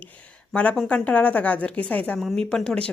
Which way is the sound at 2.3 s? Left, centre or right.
Centre.